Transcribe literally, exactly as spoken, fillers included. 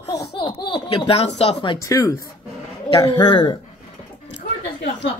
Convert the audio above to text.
It bounced off my tooth. That hurt. Of course that's gonna fuck.